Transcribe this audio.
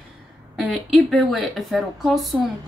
I były Verrucosum,